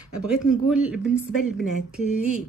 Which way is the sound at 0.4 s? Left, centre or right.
Centre.